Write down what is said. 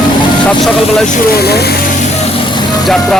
সাত সকালবেলায় শুরু হলো যাত্রা।